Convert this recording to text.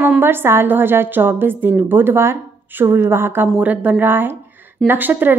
नवंबर साल 2024 दिन बुधवार, शुभ विवाह का मुहूर्त बन रहा है। नक्षत्र।